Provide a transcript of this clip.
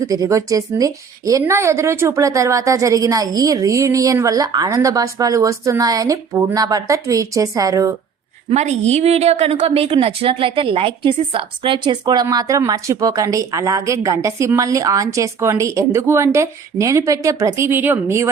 తిరిగొచ్చేసింది. ఎన్నో ఎదురు చూపుల తర్వాత జరిగిన ఈ రీయూనియన్ వల్ల ఆనంద బాష్పాలు వస్తున్నాయని పూర్ణ భర్త ట్వీట్ చేశారు. మరి ఈ వీడియో కనుక మీకు నచ్చినట్లయితే లైక్ చేసి సబ్స్క్రైబ్ చేసుకోవడం మాత్రం మర్చిపోకండి. అలాగే గంట సింబల్ని ఆన్ చేసుకోండి. ఎందుకు అంటే నేను పెట్టే ప్రతి వీడియో మీ